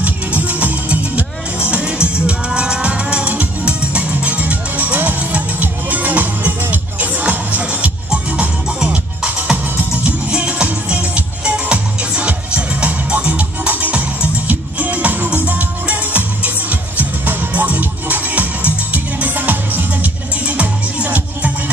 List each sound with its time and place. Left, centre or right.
0.0 s music: right
8.6 s music: centre
10.0 s music: right
20.4 s music: right